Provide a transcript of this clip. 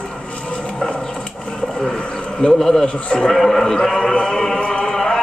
لا والله هذا شخص سوري لا أمريكي.